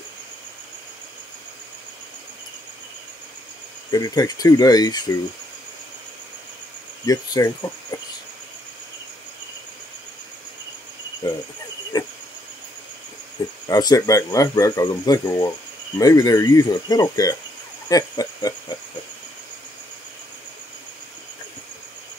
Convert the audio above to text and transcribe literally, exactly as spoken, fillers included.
But it takes two days to get to San Carlos. Uh, I sit back and laugh about it because I'm thinking, well, maybe they're using a pedal cab.